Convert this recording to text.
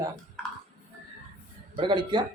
ഇവിടെ കളിക്കുക.